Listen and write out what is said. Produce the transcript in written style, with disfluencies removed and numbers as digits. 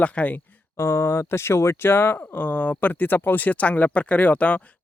आहे. तर शेवटच्या परतीचा पाऊस हे चांगल्या प्रकारे होता.